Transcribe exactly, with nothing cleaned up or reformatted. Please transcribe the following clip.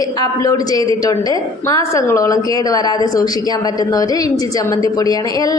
Upload ചെയ്തിട്ടുണ്ട്. മാസങ്ങളോളം കേടുവരാതെ സൂക്ഷിക്കാൻ പറ്റുന്ന ഒരു ഇഞ്ചി ചമ്മന്തിപ്പൊടിയാണ്.